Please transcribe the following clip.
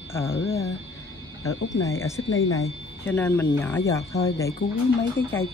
Ở Úc này, ở Sydney này, cho nên mình nhỏ giọt thôi để cứu mấy cái cây.